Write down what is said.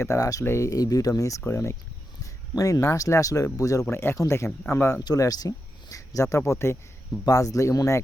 তারা আসলে এই ভিউটা মিস করে অনেক, মানে না আসলে আসলে বোঝার উপরে। এখন দেখেন আমরা চলে আসছি যাত্রাপথে, বাজলে এমন এক।